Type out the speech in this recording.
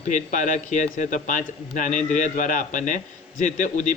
ભેદ પારખીએ છીએ? તો પાંચ જ્ઞાનેન્દ્રિય દ્વારા આપણને જે તે.